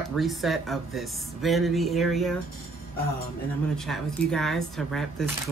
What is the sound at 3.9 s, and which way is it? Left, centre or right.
Speech, centre.